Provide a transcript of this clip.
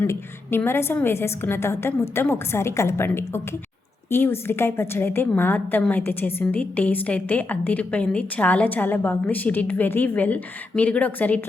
నిమ్మరసం వేసేసుకున్న తర్వాత మొత్తం ఒకసారి కలపండి. ఓకే, ఈ ఉసిరికాయ పచ్చడి అయితే మా అత్తమ్మ అయితే చేసింది. టేస్ట్ అయితే అదిరిపోయింది, చాలా చాలా బాగుంది. She did very well. మీరు కూడా ఒకసారి.